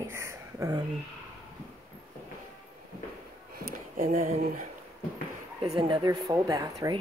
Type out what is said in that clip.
And then there's another full bath right